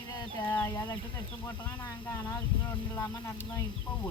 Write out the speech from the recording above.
7 8 பெற்று போட்டோம் நாங்கள். ஆனால் ஒன்றும் இல்லாமல் நடந்தோம். இப்போ.